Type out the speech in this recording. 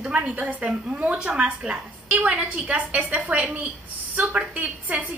Tus manitos estén mucho más claras. Y bueno, chicas, este fue mi super tip sencillo.